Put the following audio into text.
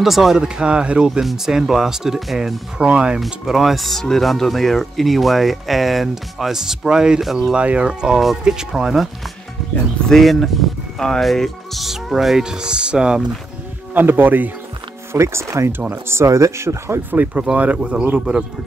Underside of the car had all been sandblasted and primed, but I slid under there anyway and I sprayed a layer of etch primer, and then I sprayed some underbody flex paint on it. So that should hopefully provide it with a little bit of